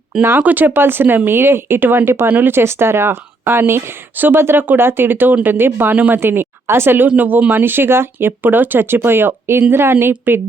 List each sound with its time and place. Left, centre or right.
0.2 s speech: right